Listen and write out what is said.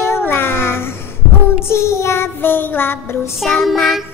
Lá. Um dia veio a bruxa má.